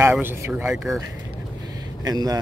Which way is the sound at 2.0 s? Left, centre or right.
Right.